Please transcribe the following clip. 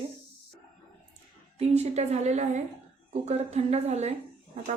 3 शिट्ट्या झालेल्या आहे. कुकर थंड झालं आहे. आता.